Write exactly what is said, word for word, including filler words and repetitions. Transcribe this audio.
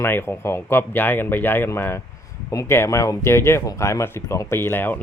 ในของของก๊อปย้ายกันไปย้ายกันมา ผมแกะมาผมเจอเยอะผมขายมา สิบสอง ปีแล้ว